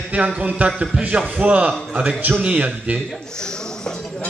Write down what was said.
Été en contact plusieurs fois avec Johnny Hallyday.